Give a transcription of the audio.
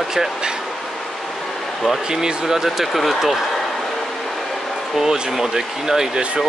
け湧き水が出てくると工事もできないでしょう。